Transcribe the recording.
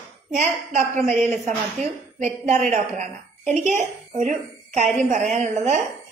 ഞാൻ doctor Maria Lisa Mathew, veterinary ഡോക്ടറാണ്. എനിക്ക് ഒരു കാര്യം പറയാനുള്ളത്.